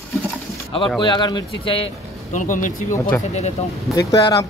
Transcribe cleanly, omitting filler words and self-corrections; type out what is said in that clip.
अगर कोई अगर मिर्ची चाहिए तो उनको मिर्ची भी ऊपर से दे देता हूँ। एक तो यार।